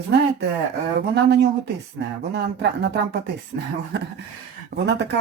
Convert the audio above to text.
Знаєте, вона на нього тисне, вона на Трампа тисне. Вона така.